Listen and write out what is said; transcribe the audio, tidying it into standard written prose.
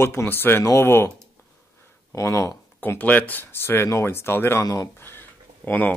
Potpuno sve je novo, ono, komplet, sve je novo instalirano, ono.